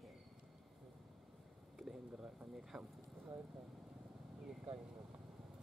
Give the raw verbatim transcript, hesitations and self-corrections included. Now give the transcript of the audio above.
Kedeng gerak kami kamu. Ini kan.